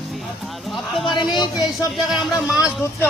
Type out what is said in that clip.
ভাবতে পারিনি যে এইসব জায়গায় আমরা মাছ ধরতে।